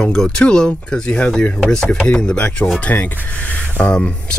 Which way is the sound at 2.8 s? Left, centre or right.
Left.